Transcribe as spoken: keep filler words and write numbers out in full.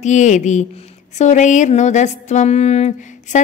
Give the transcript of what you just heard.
येदि सुरैर्नुदस्त्वं।